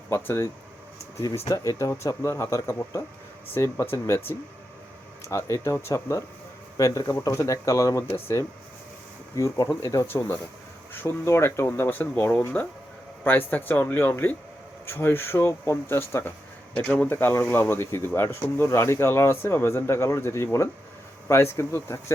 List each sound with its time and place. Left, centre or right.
0.1 s speech: left
1.2 s speech: left
9.3 s speech: left
10.1 s speech: left
16.7 s speech: centre; by 22.0 s left